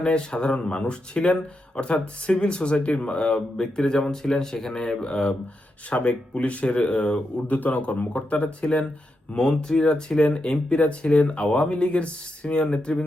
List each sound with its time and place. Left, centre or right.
0.0 s speech: left
7.5 s a man's voice: left
7.8 s speech: left